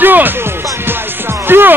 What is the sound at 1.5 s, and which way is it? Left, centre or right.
Speech, right.